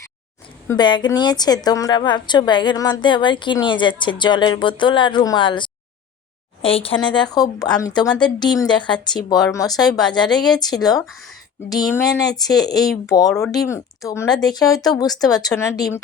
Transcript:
Bag নিয়েছে, তোমরা ভাবছো ব্যাগের মধ্যে আবার কি নিয়ে যাচ্ছে, জলের বোতল আর রুমাল। এইখানে দেখো আমি তোমাদের ডিম দেখাচ্ছি। বরমশাই বাজারে গেছিল, ডিম এনেছে। এই বড় ডিম তোমরা দেখে হয়তো বুঝতে পারছো না ডিম।